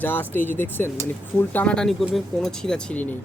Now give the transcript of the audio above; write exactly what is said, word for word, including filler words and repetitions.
Just এই যে দেখছেন, মানে ফুল টানাটানি করবেন, কোনো ছিঁড়াছিঁড়ি নেই।